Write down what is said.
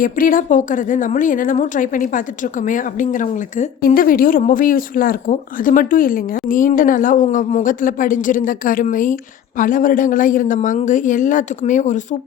எப்படிடா போக்குறது, நம்மளும் என்னென்னமோ ட்ரை பண்ணி பார்த்துட்ருக்கோமே அப்படிங்கிறவங்களுக்கு இந்த வீடியோ ரொம்பவே யூஸ்ஃபுல்லாக இருக்கும். அது மட்டும் இல்லைங்க, நீண்ட நாளாக உங்கள் முகத்தில் படிஞ்சிருந்த கருமை, பல வருடங்களாக இருந்த மங்கு எல்லாத்துக்குமே ஒரு.